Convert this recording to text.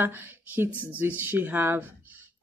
Hits did she have?